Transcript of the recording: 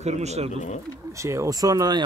Kırmışlar bu şey o sonradan.